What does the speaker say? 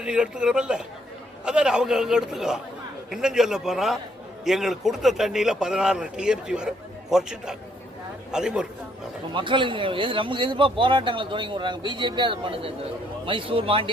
நீர் எடுத்துக்கிறோமில்ல, அதான் அவங்க அங்கே எடுத்துக்கலாம். இன்னும் சொல்ல போனால் எங்களுக்கு கொடுத்த தண்ணியில் 16 TMC வர குறைச்சிட்டாங்க. அதே மாதிரி இப்போ மக்களுக்கு நமக்கு எதிர்ப்பாக போராட்டங்களை தொடங்கி விடுறாங்க. பிஜேபி அதை பண்ணுது. மைசூர், மாண்டியா.